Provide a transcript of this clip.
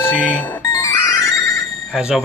Has over